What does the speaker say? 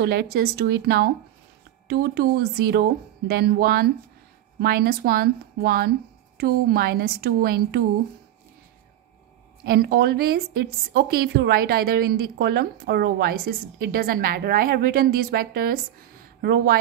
So let's just do it now. 2, 2, 0, then 1, minus 1, 1, 2, minus 2 and 2. And always it's okay if you write either in the column or row wise, it doesn't matter. I have written these vectors row wise.